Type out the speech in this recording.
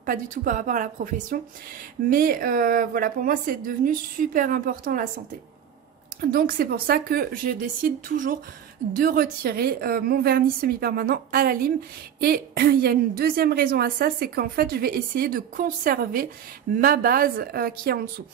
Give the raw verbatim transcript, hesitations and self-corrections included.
Pas du tout par rapport à la profession, mais euh, voilà, pour moi c'est devenu super important la santé. Donc c'est pour ça que je décide toujours de retirer euh, mon vernis semi-permanent à la lime. Et il y a une deuxième raison à ça, c'est qu'en fait je vais essayer de conserver ma base euh, qui est en dessous.